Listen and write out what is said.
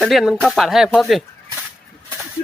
ตเลี่ยนมันก็ปัดให้พบดิ